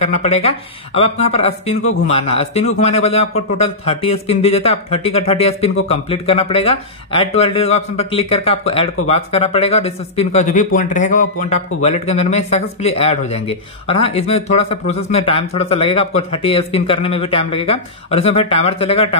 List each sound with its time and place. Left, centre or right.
0.0 s speech: left
1.8 s a man's voice: left
2.0 s speech: left